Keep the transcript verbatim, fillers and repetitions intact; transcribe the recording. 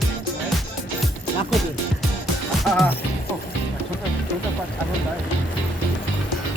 맞거든. 아, 어, 존나, 존나 잘 온다.